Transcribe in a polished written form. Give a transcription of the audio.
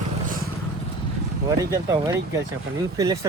વરી ગયેલ તો વરી ગયેલ છે, પણ ઇન્ફ્યુલેશન.